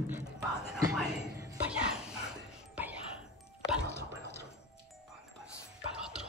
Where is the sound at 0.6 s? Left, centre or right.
Centre.